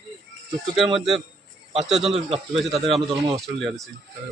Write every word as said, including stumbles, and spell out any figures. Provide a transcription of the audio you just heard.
টুকটুকের মধ্যে পাঁচ ছজন রক্ত পেয়েছে, তাদের আমরা ধর্ম হসপিটাল লিয়ে দিয়েছি। তাদের।